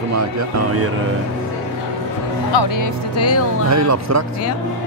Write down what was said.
Gemaakt, ja. Nou, hier. Oh, die heeft het heel... Heel abstract. Ja.